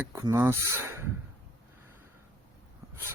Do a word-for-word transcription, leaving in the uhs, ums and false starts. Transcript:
У нас.